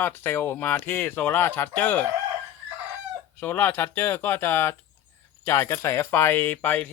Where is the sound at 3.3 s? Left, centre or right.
Left.